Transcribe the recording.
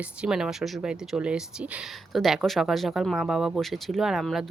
এসেছি, মানে আমার শ্বশুরবাড়িতে চলে এসেছি। তো দেখো সকাল সকাল মা বাবা বসেছিল আর আমরা।